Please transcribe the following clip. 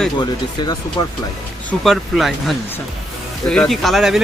Quality Sega super fly. Super fly, আচ্ছা। তো এর কি কালার?